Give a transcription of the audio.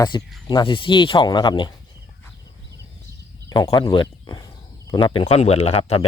น่าสิสี่ช่องนะครับนี่ ช่อง culvert ตัวนั้นเป็น culvert แล้วครับถ้าแบบ